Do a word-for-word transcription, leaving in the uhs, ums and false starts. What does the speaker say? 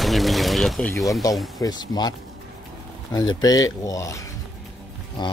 你们有要做运动 Christmas，那就别我。